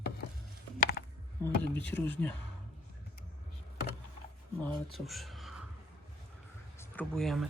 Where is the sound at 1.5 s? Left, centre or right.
Centre.